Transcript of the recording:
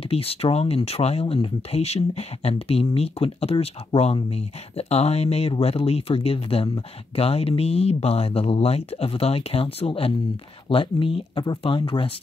To be strong in trial and temptation, and be meek when others wrong me, that I may readily forgive them. Guide me by the light of thy counsel, and let me ever find rest.